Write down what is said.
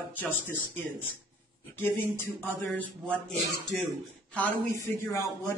Justice is. Giving to others what is due. How do we figure out what